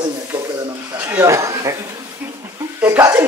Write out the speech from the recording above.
Ngiyaxoxela namhlanje. Ekhathi.